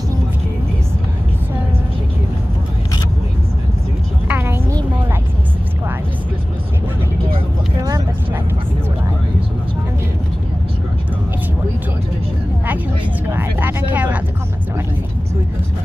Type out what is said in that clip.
And I need more likes and subscribes. Remember to like and subscribe. I mean, if you want to, like and subscribe. I don't care about the comments or anything.